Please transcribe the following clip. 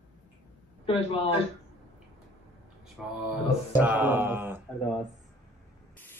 お願いします。します。ありがとうございます。